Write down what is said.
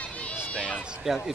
Stance. Yeah.